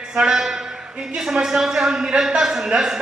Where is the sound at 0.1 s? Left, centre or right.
Centre.